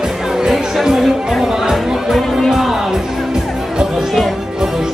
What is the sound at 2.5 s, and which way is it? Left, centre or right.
Music, centre.